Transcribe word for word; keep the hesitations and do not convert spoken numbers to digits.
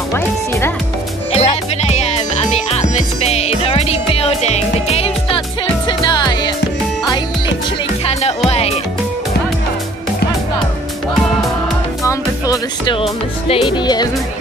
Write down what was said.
Wait to see you there. eleven A M and the atmosphere is already building. The game's not till tonight. I literally cannot wait. Calm before the storm, the stadium.